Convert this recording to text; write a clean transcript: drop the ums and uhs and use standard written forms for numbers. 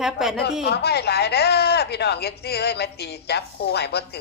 8 นาที ขอไว้หลายเด้อพี่น้อง FC เอ้ย แม่ตีจับคู่ให้บ่ถื